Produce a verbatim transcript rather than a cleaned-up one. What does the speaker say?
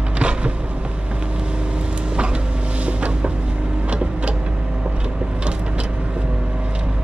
(no speech)